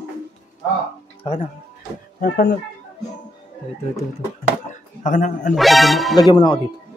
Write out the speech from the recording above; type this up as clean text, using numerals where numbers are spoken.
Akin na. Paano? Ito. Akin na, ano, lagyan mo na ako dito.